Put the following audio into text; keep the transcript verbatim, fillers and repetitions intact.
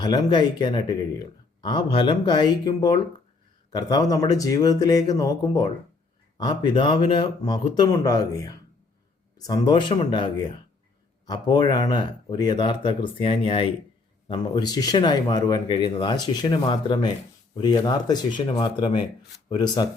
ഫലം കായ്ക്കാനായിട്ട് കഴിയുള്ളൂ. ആ ഫലം കായ്ക്കുമ്പോൾ കർത്താവ് നമ്മുടെ ജീവിതത്തിലേക്ക് നോക്കുമ്പോൾ ആ പിതാവിന് മഹത്വമുണ്ടാകുകയാണ്, സന്തോഷമുണ്ടാകുകയാണ്. അപ്പോഴാണ് ഒരു യഥാർത്ഥ ക്രിസ്ത്യാനിയായി നമ്മ ഒരു ശിഷ്യനായി മാറുവാൻ കഴിയുന്നത്. ആ ശിഷ്യന് മാത്രമേ, ഒരു യഥാർത്ഥ ശിഷ്യന് മാത്രമേ ഒരു സത്യ